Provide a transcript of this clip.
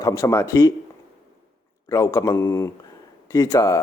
ทำสมาธิ เรากำลัง ที่จะ